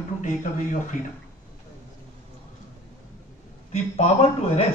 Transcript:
To take away your freedom. The power to arrest.